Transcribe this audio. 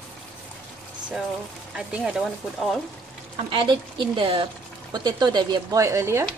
So I think I don't want to put all. I'm added in the potato that we have boiled earlier.